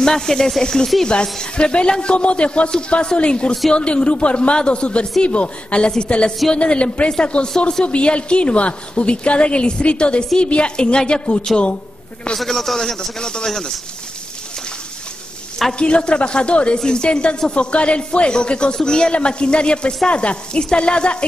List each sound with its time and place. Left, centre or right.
0.0 s a man's voice: centre
12.4 s a man's voice: centre
15.8 s a woman's voice: left